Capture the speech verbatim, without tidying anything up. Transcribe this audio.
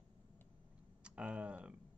Um,